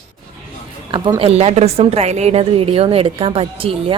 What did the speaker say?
അപ്പം എല്ലാ ഡ്രസ്സും ട്രയൽ ചെയ്യുന്നത് വീഡിയോ ഒന്നും എടുക്കാൻ പറ്റിയില്ല.